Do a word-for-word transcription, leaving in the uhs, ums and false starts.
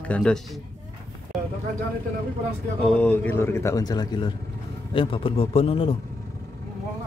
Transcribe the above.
Gandos. Oh, oke lur, kita uncal lagi lur. Ayo babon-babon ngono lho.